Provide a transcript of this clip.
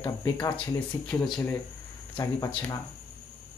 একটা বেকার ছেলে, শিক্ষিত ছেলে চাকরি পাচ্ছে না।